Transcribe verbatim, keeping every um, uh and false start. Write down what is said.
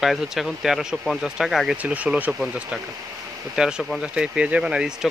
Price হচ্ছে এখন তেরোশো পঞ্চাশ টাকা, আগে ছিল ষোলোশো পঞ্চাশ টাকা। তো তেরোশো পঞ্চাশ টাকায় পেয়ে যাবেন। আর স্টক।